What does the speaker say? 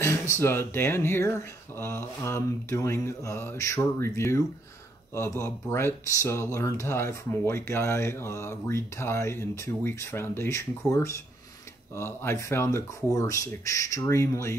This is Dan here. I'm doing a short review of Brett's Learn Tie from a White Guy, Read Tie in 2 Weeks Foundation course. I found the course extremely